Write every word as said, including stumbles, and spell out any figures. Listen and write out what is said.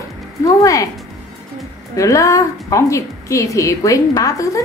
Ngô à. Rồi là con chị chị thị quên ba tư thích.